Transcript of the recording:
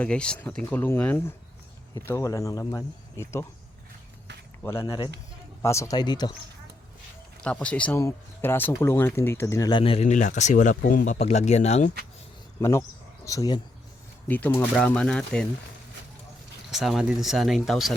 Guys, ating kulungan. Ito, wala nang laman. Ito, wala na rin. Pasok tayo dito. Tapos yung isang pirasong kulungan natin dito, dinala na rin nila kasi wala pong mapaglagyan ng manok. So yan. Dito mga Brahma natin. Kasama din sa 9,000.